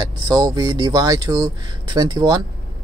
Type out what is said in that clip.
So we divide to 21.